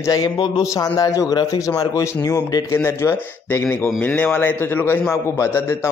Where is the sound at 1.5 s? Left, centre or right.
Left.